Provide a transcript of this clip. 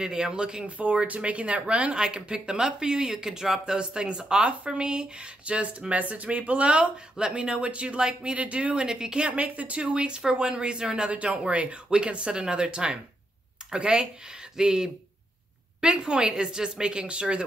I'm looking forward to making that run. I can pick them up for you. You can drop those things off for me. Just message me below. Let me know what you'd like me to do. And if you can't make the 2 weeks for one reason or another, don't worry. We can set another time. Okay? The big point is just making sure that